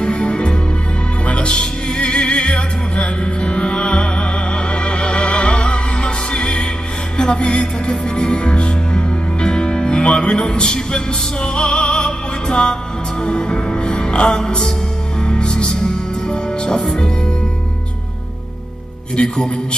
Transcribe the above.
Come la scia di un'elica. Ma sì, è la vita che finisce, ma lui non ci pensò poi tanto, anzi si sentiva già felice e ricominciò.